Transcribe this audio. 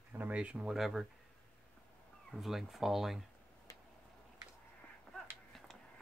Animation, whatever, of Link falling.